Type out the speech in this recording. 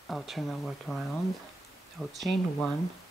I'll turn my work around. I'll chain 1.